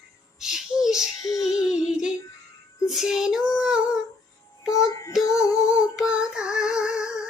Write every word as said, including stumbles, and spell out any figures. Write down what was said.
শিশির যেন পদ্ম পাতা।